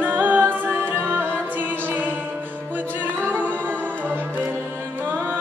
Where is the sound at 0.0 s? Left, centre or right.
Right.